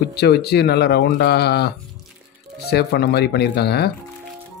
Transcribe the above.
குச்சை வச்சு நல்லா ரவுண்டாக சேவ் பண்ண மாதிரி பண்ணியிருக்காங்க.